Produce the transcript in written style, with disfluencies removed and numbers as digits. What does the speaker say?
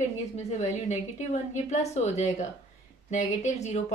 करनी है इसमें से वैल्यू -1, ये प्लस हो जाएगा, नेगेटिव 0.